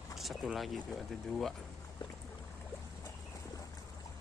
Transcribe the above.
Satu lagi itu ada dua.